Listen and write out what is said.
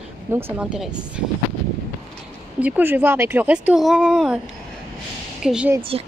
Donc ça m'intéresse. Du coup, je vais voir avec le restaurant que j'ai dire.